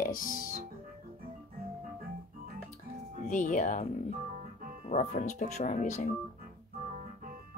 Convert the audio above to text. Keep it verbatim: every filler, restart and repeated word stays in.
This. The um, reference picture I'm using.